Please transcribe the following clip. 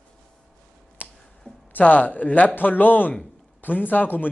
자, left alone 분사 구문.